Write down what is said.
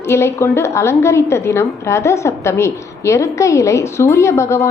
இலை கொண்டு அலங்கரித்த தினம் ரத சப்தமி. எருக்க இலை சூரிய பகவான்.